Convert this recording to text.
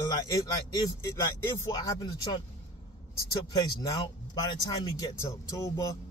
If what happened to Trump took place now, by the time you get to October,